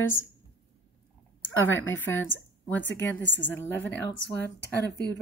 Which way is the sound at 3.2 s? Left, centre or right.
Left.